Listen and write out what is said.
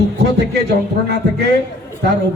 দুঃখ থেকে, যন্ত্রণা থেকে তার।